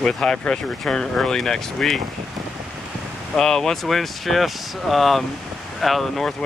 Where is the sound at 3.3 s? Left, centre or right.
Centre.